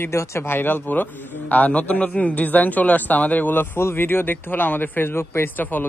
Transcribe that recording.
হচ্ছে ভাইরাল পুরো। আর নতুন নতুন ডিজাইন চলে আসছে আমাদের। এগুলো ফুল ভিডিও দেখতে হলে আমাদের ফেসবুক পেজটা ফলো।